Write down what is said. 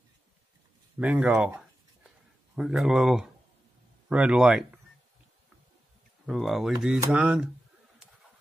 Bingo. We got a little red light. Little LEDs on.